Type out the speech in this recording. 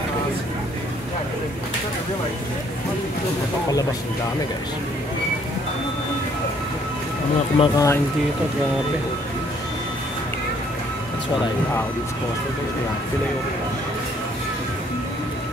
Napapalabas ang dami, guys. Ang mga kumakain dito, grabe. That's what I Tao dito sa Costa, guys. Mga Filet.